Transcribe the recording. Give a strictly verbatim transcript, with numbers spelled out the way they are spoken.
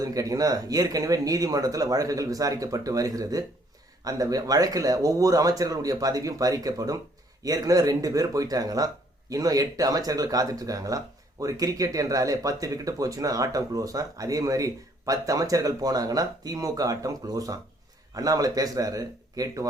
கேட்டிங்கன்னா, ஏற்கனவே நீதிமன்றத்தில் வழக்குகள் விசாரிக்கப்பட்டு வருகிறது. அந்த வழக்கில் ஒவ்வொரு அமைச்சர்களுடைய பதவியும் பறிக்கப்படும். ஏற்கனவே ரெண்டு பேர் போயிட்டாங்களாம், இன்னும் எட்டு அமைச்சர்கள் காத்துட்டு இருக்காங்களாம். ஒரு கிரிக்கெட் என்றாலே பத்து விக்கெட்டு போச்சுன்னா ஆட்டம் க்ளோஸாம். அதே மாதிரி பத்து அமைச்சர்கள் போனாங்கன்னா திமுக ஆட்டம் க்ளோஸாம். அண்ணாமலை பேசுறாரு, கேட்டு.